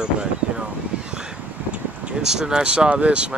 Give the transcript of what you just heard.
But you know, instant I saw this, man.